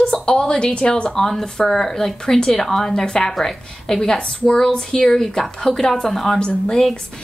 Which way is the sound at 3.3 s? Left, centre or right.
Centre.